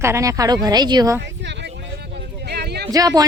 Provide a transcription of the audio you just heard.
કારણે આ ખાડો ભરાઈ ગયો હો. જો આ.